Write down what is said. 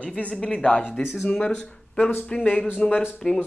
Divisibilidade desses números pelos primeiros números primos.